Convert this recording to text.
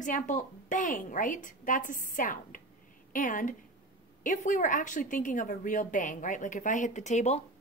Example, bang, right? That's a sound. And if we were actually thinking of a real bang, right? Like if I hit the table,